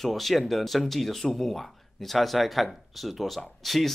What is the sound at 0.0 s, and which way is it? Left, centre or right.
Speech, centre.